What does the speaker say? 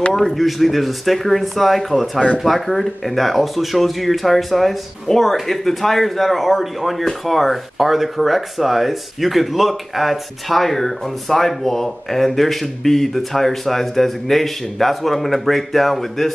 Usually there's a sticker inside called a tire placard, and that also shows you your tire size. Or if the tires that are already on your car are the correct size, you could look at the tire on the sidewall and there should be the tire size designation. That's what I'm going to break down with this.